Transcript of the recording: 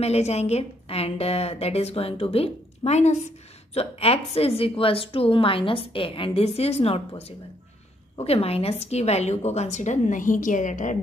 में ले जाएंगे and that is going to be minus. So x is equals to minus a and this is not possible. Okay, minus की value को consider नहीं किया जाता।